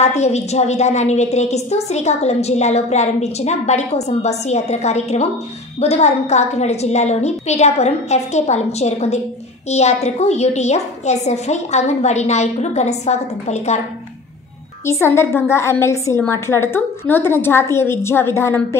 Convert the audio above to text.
జాతీయ విద్యా విధానాన్ని వ్యతిరేకిస్తూ శ్రీకాకుళం జిల్లాలో ప్రారంభించిన బడి కోసం బస్సు యాత్ర కార్యక్రమం బుధవారం కాకినాడ జిల్లాలోని పిఠాపురం ఎఫ్కేపాలెం చేరుకుంది. ఈ యాత్రకు యూటీఎఫ్, ఎస్ఎఫ్ఐ, అంగన్వాడీ నాయకులు ఘన స్వాగతం పలికారు. ఈ సందర్భంగా ఎమ్మెల్సీలు మాట్లాడుతూ నూతన జాతీయ విద్యా విధానం.